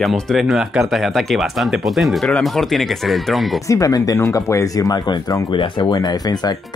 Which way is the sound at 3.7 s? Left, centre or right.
Left.